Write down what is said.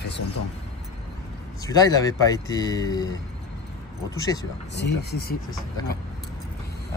Fait son temps. Celui-là, il n'avait pas été retouché, celui-là. Si, si, si. D'accord.